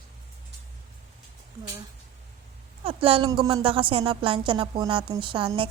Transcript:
Diba? At lalong gumanda kasi na plancha na po natin siya. Next.